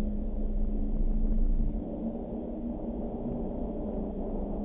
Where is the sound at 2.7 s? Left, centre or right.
Left.